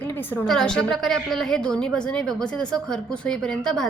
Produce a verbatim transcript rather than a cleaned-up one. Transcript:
विसरू नका. तर अशा प्रकारे आपल्याला हे दोन्ही बाजूने व्यवस्थित असं खरपूस होईपर्यंत भाज.